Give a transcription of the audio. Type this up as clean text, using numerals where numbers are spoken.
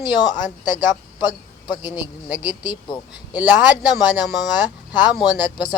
Ang tagapagpakinig negatibo. Ilahad naman ang mga hamon at.